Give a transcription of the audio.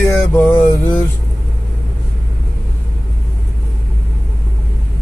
Diye bağırır.